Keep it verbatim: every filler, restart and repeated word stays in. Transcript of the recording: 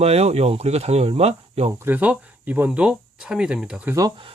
얼마요? 영. 그러니까 당연히 얼마? 영. 그래서 이 번도 참이 됩니다. 그래서.